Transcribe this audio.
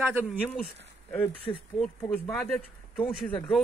Nie móc przez płot porozmawiać, to on się zagrodził.